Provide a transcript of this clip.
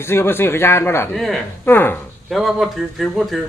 ซื้อบ่ซื้อก็ย่านบ่ล่ะ เออ แต่ว่าบ่ถือ ถือบ่ถือ